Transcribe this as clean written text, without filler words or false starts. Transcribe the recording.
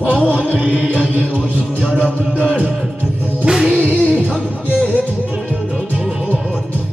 오늘 여기 오신 여러분들, 우리 형제 부모 여러분.